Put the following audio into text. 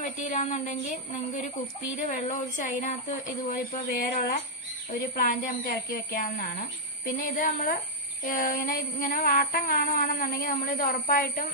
പറ്റിയില്ല എന്നുണ്ടെങ്കിൽ നിങ്ങൾക്കൊരു കുപ്പിയിൽ വെള്ളം ഒഴിച്ച് അതിനകത്ത് ഇതുപോലെ ഇപ്പോൾ വേരുള്ള ഒരു പ്ലാന്റ് നമുക്ക് ഇറക്കി വെക്കാവുന്നതാണ്. പിന്നെ ഇത് നമ്മൾ ഇങ്ങനെ വാട്ടം കാണുവാണെന്നുണ്ടെങ്കിൽ നമ്മളിത് ഉറപ്പായിട്ടും